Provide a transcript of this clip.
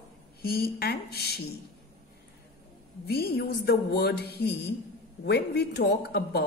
he and she. We use the word he when we talk about